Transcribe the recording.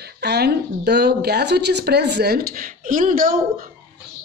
And the gas which is present in the